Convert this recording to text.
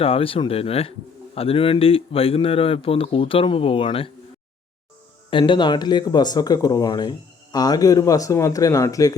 ആവശ്യമുണ്ടായിരുന്നേ. അതിനുവേണ്ടി വൈകുന്നേരമായപ്പോൾ ഒന്ന് കൂത്തുപറമ്പ് പോവുകയാണേ. എന്റെ നാട്ടിലേക്ക് ബസ്സൊക്കെ കുറവാണ്. ആകെ ഒരു ബസ് മാത്രമേ നാട്ടിലേക്ക്.